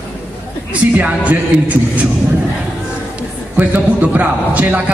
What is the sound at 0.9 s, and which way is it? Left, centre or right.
Speech, right.